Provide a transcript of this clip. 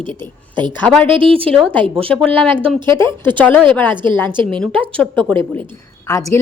দিতে। তাই খাবার রেডিই ছিল, তাই বসে পড়লাম একদম খেতে। তো চলো এবার আজকের লাঞ্চের মেনুটা ছোট্ট করে বলে দিই। আজকের।